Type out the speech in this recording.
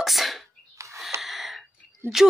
Jux.